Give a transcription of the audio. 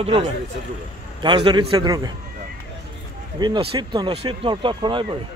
Druga. Gazdarica druga. Gazdarica druga. Vi na sitno, na sitno, ali tako najbolje.